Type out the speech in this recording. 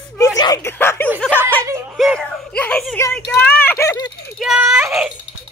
He's got a gun! Guys, he's got a gun! Guys!